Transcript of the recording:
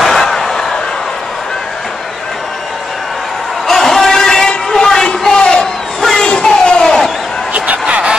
140-foot free fall!